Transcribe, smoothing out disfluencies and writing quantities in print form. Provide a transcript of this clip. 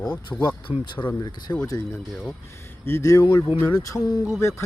조각품처럼 이렇게 세워져 있는데요. 이 내용을 보면은 1980.